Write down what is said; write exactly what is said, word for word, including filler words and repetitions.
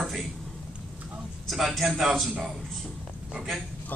Morphine. It's about ten thousand dollars. Okay?